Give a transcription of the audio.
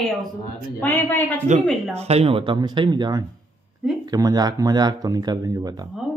पै पै कछु नहीं मिल रहा। सही में बताओ, मैं सही में जा रही कि मजाक तो नहीं कर रही, जो बताओ। हाँ।